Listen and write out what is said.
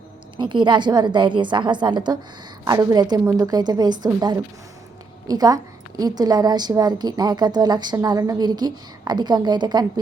ఇక ఈ రాశి వారు ధైర్య సాహసాలతో అడుగులైతే ముందుకైతే వేస్తుంటారు. ఇక ఈ తులారాశి వారికి నాయకత్వ లక్షణాలను వీరికి అధికంగా అయితే.